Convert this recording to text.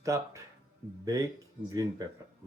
Stuffed bake green pepper.